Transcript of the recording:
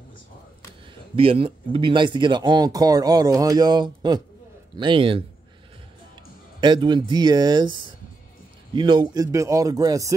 Be nice to get an on-card auto, huh, y'all? Huh. Man. Edwin Diaz. You know, it's been autographed.